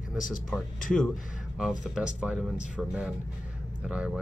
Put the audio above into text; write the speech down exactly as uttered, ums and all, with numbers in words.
And this is part two of the best vitamins for men that I went.